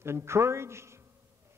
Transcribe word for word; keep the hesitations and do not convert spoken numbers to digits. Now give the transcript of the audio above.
Encouraged.